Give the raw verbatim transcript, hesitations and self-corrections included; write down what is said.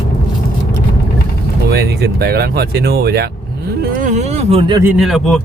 โมเมนต์นี่ขึ้นไปกำลังฮอดเชโน่ไปจักอื้อหือหุ่นเจ้าทินนี่แหละพู